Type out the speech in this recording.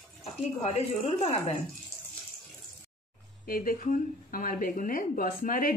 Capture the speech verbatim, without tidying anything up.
আপনি ঘরে জরুর বানাবেন। এই দেখুন আমার বেগুনের বসমা রেডি।